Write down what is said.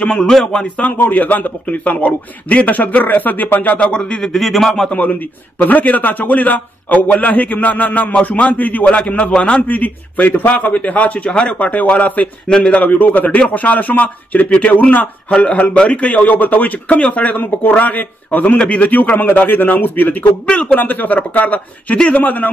موږ لوی افغانستان غواړو یا ځان د پښتونستان غواړو. دې دهشتګرد ریاست دې پنجاب دا ګوره، دې دماغ ماته معلوم دي، په زړه کې دا اچولې ده او والله کې نه ماشومان پرېږدي ولا کې نه ځوانان پرېږدي. په اتفاق او اتحاد چې هر پارټۍ والا سي. نن مې دغه ویډیو کته ډېر خوشحاله شوم چې د پي ټي ورونه هلباري کوي او یو بل ته وایي چې کوم یو سړی زموږ په کور راغی او زمونږ بې عزتي وکړه، موږ د هغې د ناموس بې عزتي کوو. بالکل همداسې ورسره پکار ده چې دې زما د ناموس.